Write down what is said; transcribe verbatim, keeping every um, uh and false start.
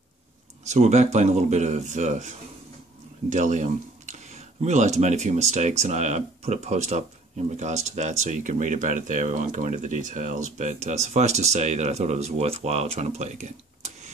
So we're back playing a little bit of uh, Delium. I realized I made a few mistakes, and I, I put a post up in regards to that, so you can read about it there. We won't go into the details, but uh, suffice to say that I thought it was worthwhile trying to play again.